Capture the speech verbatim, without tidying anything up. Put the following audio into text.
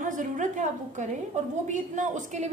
ज़रूरत है आप वो करें, और वो भी इतना उसके लिए।